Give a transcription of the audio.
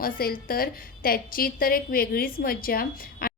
असेल तर त्याची तर एक वेगळीच मज्जा.